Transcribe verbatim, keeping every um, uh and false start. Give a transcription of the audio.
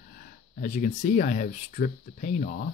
As you can see, I have stripped the paint off.